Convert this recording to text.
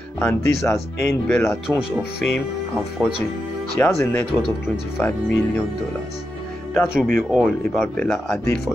And this has earned Bella tons of fame and fortune. She has a net worth of $25 million. That will be all about Bella Hadid for